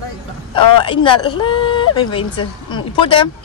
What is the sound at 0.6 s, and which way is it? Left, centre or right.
Speech, centre.